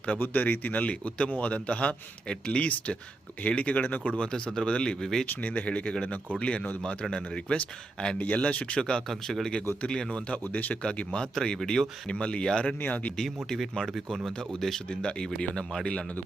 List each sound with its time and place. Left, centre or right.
0.2 s a man's voice: left
4.2 s a man's voice: centre
5.2 s a man's voice: left
10.4 s speech: left
10.9 s a man's voice: centre
12.8 s speech: left
13.1 s speech: centre
14.3 s speech: centre